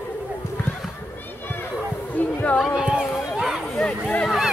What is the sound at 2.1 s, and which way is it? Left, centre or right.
Music, left.